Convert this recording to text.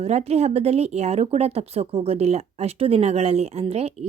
ನವರಾತ್ರಿ ಹಬ್ಬದಲ್ಲಿ ಯಾರೂ ಕೂಡ ತಪ್ಸೋಕೆ ಹೋಗೋದಿಲ್ಲ. ಅಷ್ಟು ದಿನಗಳಲ್ಲಿ ಅಂದರೆ.